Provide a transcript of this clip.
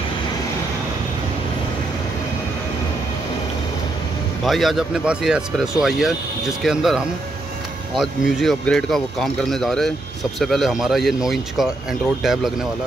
भाई आज अपने पास ये एस्प्रेसो आई है जिसके अंदर हम आज म्यूजिक अपग्रेड का वो काम करने जा रहे हैं। सबसे पहले हमारा ये 9 इंच का एंड्रॉयड टैब लगने वाला है।